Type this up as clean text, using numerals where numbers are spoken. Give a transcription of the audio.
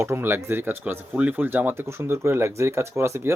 Bottom luxury কাজ করা আছে, ফুললি ফুল জামাতে খুব সুন্দর করে লাক্সারি কাজ করা আছে।